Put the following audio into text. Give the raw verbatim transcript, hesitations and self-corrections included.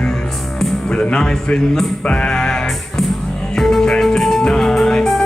With a knife in the back, you can't deny.